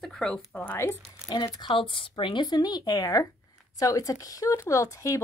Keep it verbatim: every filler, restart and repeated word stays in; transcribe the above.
The crow flies, and it's called Spring is in the Air. So it's a cute little table.